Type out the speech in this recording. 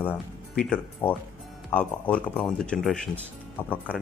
Peter R, அவருக்கு அப்புறம் வந்து ஜென்ரேஷன்ஸ், அப்புறம் கரண்ட்.